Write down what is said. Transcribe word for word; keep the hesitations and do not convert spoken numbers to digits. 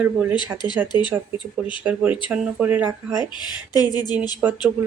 বলে সাথে সাথেই সব কিছু পরিষ্কার পরিচ্ছন্ন করে রাখা হয়। তো এই যে জিনিসপত্রগুলো।